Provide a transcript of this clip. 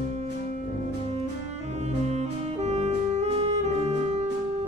(no speech)